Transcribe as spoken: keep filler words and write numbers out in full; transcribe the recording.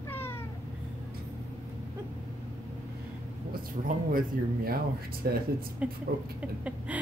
What's wrong with your meower, Ted? It's broken.